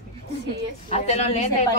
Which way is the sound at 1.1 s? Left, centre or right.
Centre.